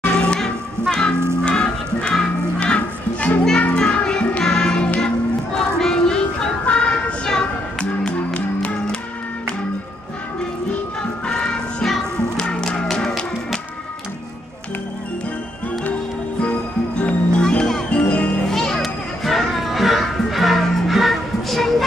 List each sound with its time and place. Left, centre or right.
0.2 s music: centre
2.6 s children playing: left
3.6 s music: centre
10.7 s music: centre
15.8 s music: left
18.5 s children playing: centre